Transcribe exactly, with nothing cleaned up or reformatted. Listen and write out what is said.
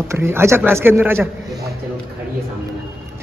बाप रे, आजा क्लास के अंदर आजा। चलो खड़ी है सामने।